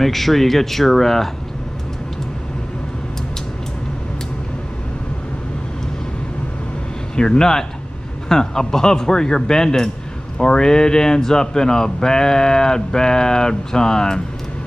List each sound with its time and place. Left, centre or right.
0.0 s speech: centre
7.2 s speech: centre